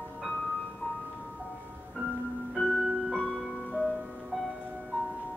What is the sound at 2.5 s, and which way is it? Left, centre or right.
Music, centre.